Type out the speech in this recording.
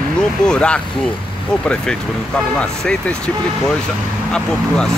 No buraco. O prefeito Bruno Covas não aceita esse tipo de coisa. A população.